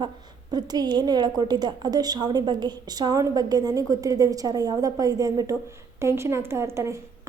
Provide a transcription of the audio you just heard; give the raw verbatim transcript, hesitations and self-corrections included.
ಪೃಥ್ವಿ ಏನು ಹೇಳೋಕೆ ಹೊರಟಿದ್ದ, ಅದು ಶ್ರಾವಣಿ ಬಗ್ಗೆ. ಶ್ರಾವಣಿ ಬಗ್ಗೆ ನನಗೆ ಗೊತ್ತಿಲ್ಲದ ವಿಚಾರ ಯಾವುದಪ್ಪ ಇದೆ ಅಂದ್ಬಿಟ್ಟು ಟೆನ್ಷನ್ ಆಗ್ತಾ ಇರ್ತಾನೆ.